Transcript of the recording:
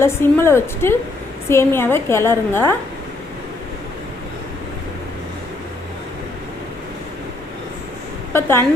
சிம்மில் வச்சுட்டு சேமியாவை கிளறுங்க. இப்போ தண்ணி.